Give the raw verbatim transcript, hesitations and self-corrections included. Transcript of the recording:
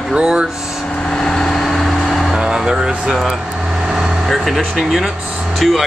Drawers. Uh, there is uh, air conditioning units, two.